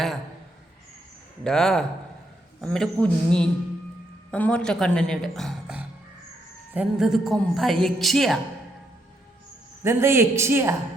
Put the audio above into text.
ഡാ അമ്മയുടെ കുഞ്ഞി, അമ്മ ഒറ്റ കണ്ണനയുടെ. ഇതെന്തത് കൊമ്പ? യക്ഷിയാ? ഇതെന്താ യക്ഷിയാ?